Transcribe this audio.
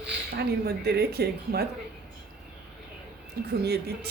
পানির মধ্যে রেখে ঘুমিয়ে দিচ্ছি।